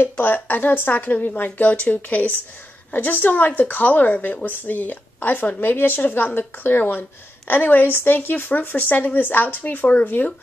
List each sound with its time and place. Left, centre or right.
0.2 s speech: left